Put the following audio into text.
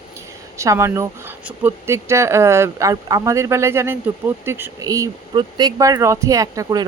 সামান্য প্রত্যেকটা। আর আমাদের বেলায় জানেন তো, প্রত্যেকবার রথে একটা করে।